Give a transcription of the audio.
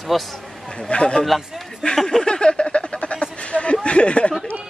Boss. Ganun lang.